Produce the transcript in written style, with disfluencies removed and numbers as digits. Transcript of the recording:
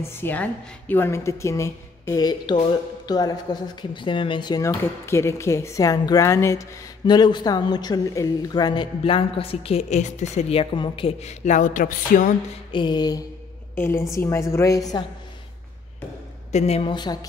Igualmente tiene todas las cosas que usted me mencionó que quiere que sean granite. No le gustaba mucho el granite blanco, así que este sería como que la otra opción. El encima es gruesa. Tenemos aquí.